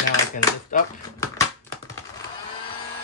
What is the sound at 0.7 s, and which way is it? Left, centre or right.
Speech, left.